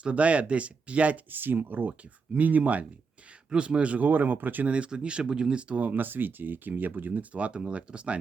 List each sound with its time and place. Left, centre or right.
0.0 s speech: right
1.3 s speech: right
3.5 s speech: right
4.0 s speech: right
4.6 s speech: right
5.8 s speech: right
7.3 s speech: right